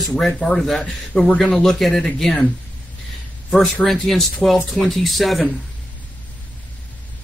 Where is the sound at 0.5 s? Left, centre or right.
Centre.